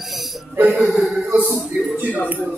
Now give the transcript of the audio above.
对对对对，245页，我记得是。